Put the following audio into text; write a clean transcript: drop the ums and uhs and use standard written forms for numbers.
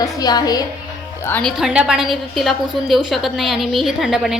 अशी आहे आणि थंड पाण्याने तर तिला पुसून देऊ शकत नाही आणि मीही थंड पाण्याने.